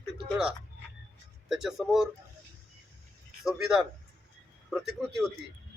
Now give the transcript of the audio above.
पुतळा, त्याच्यासमोर संविधान प्रतिकृती होती.